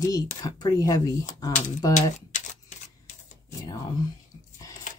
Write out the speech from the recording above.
Deep, pretty heavy, but you know,